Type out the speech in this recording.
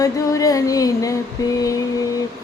ಮಧುರ ನೆನಪೇ.